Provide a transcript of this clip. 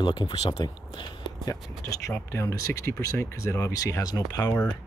Looking for something. Yeah, just drop down to 60% because it obviously has no power.